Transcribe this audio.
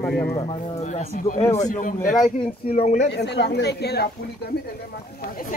Mariam Ba. Eh ouais. Elle a écrit une si longue lettre, elle parlait sur la polygamie et l'émancipation.